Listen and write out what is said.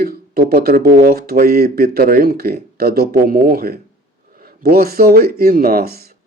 Хто потребував Твоєї підтримки та допомоги. Благослови і нас.